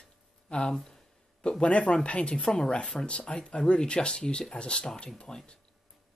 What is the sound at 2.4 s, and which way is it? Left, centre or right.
Speech, centre.